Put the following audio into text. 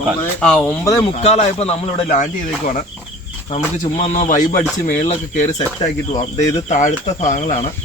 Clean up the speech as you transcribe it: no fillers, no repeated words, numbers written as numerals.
9:45 നമ്മളിവിടെ ലാൻഡ് ചെയ്തേക്കുവാണ്. നമുക്ക് ചുമ്മാ ഒന്ന് വൈബ് അടിച്ച് മേളിലൊക്കെ കയറി സെറ്റ് ആക്കിയിട്ട് പോവാം. ഇത് താഴത്തെ ഭാഗങ്ങളാണ്.